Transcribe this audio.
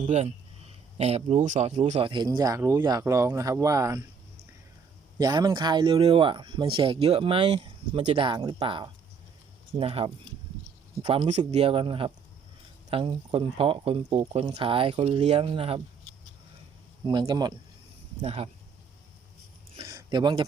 เพื่อน แอบรู้สอดรู้สอดเห็นอยากรู้อยากลองนะครับว่า อยากให้มันคลายเร็วๆอ่ะ มันแฉกเยอะไหมมันจะด่างหรือเปล่า นะครับ ความรู้สึกเดียวกันนะครับ ทั้งคนเพาะคนปลูกคนขายคนเลี้ยงนะครับ เหมือนกันหมด นะครับ เดี๋ยวบางจะ